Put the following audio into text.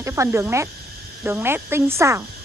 Cái phần đường nét tinh xảo.